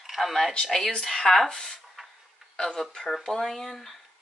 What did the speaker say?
How much? I used half of a purple onion.